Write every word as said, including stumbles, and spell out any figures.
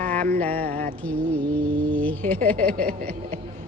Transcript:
มนาที